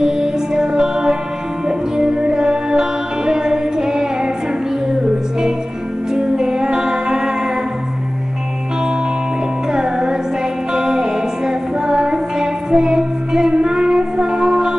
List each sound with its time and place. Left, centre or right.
0.0 s music: centre
6.1 s music: centre
9.7 s music: centre